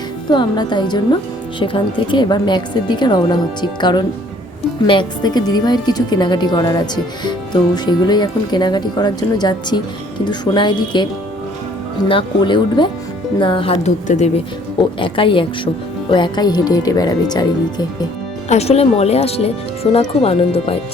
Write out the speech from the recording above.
তো আমরা তাই জন্য সেখান থেকে এবার ম্যাক্সের দিকে রওনা হচ্ছি, কারণ ম্যাক্স থেকে দিদিভাইয়ের কিছু কেনাকাটি করার আছে। তো সেগুলোই এখন কেনাকাটি করার জন্য যাচ্ছি। কিন্তু সোনা এদিকে না কোলে উঠবে না হাত ধরতে দেবে, ও একাই 100, ও একাই হেঁটে হেঁটে বেড়াবে চারিদিকে। আসলে মলে আসলে সোনা খুব আনন্দ পায়।